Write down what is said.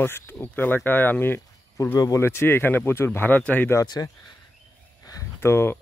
উক্ত এলাকায় আমি পূর্বেও বলেছি এখানে প্রচুর ভাড়ার চাহিদা আছে। তো।